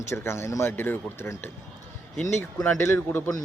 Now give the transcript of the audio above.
அனுப்பிச்சிருக்காங்க, இந்த மாதிரி டெலிவரி கொடுத்துருன்ட்டு. இன்றைக்கி நான் டெலிவரி கொடுப்பேன்னு.